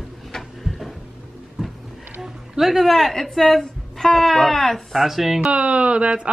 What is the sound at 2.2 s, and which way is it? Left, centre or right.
Speech, centre.